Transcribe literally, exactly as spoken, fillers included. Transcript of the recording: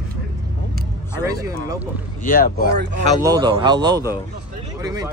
I raise you in low post. Yeah, but or, or how low though? How low though? What do you mean?